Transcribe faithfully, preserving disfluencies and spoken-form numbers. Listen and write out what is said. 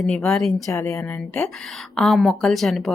నివారించాలి అని అంటే ఆ మొక్కలు చనిపో.